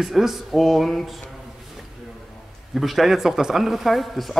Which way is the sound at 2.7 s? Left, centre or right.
Centre.